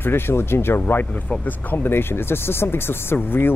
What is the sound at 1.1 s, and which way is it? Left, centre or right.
Speech, left.